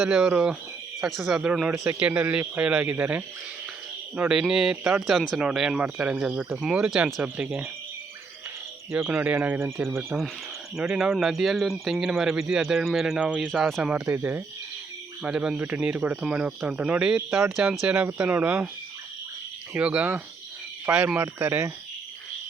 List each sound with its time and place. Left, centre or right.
0.0 s speech: centre
4.3 s speech: centre
6.7 s speech: centre
7.0 s speech: right
9.1 s speech: centre; by 10.0 s right
10.8 s speech: centre
13.4 s speech: centre
14.0 s speech: right
15.2 s speech: centre
19.7 s speech: right
20.9 s speech: centre
21.2 s speech: right